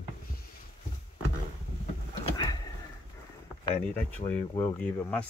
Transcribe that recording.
And it actually will give a much